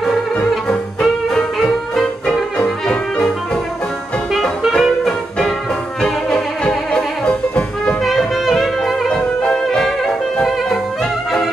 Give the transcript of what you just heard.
(no speech)